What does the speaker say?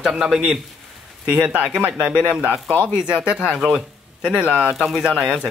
150.000. Thì hiện tại cái mạch này bên em đã có video test hàng rồi. Thế nên là trong video này em sẽ